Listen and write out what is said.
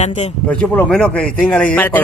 Pero yo por lo menos que tenga la idea.